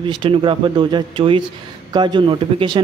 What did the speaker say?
Stenographer 2024 का जो notification.